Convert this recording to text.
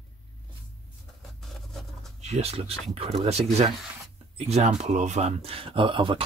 Just looks incredible. That's an exact example of a